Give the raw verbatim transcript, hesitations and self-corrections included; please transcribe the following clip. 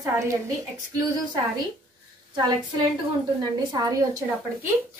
శారీ అండి, ఎక్స్క్లూజివ్ శారీ, చాలా ఎక్సలెంట్గా ఉంటుందండి శారీ వచ్చేటప్పటికి.